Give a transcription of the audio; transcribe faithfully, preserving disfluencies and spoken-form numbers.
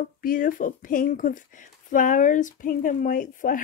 Beautiful pink with flowers, pink and white flowers.